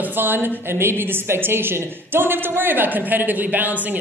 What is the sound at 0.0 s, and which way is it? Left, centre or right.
A woman's voice, right.